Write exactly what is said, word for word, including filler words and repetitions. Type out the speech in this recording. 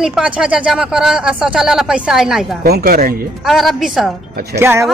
पाँच हजार जमा कर, शौचालय वाला पैसा आयल नहीं बा। कौन कह रहे हैं ये? और रब्बी सर। अच्छा, क्या है?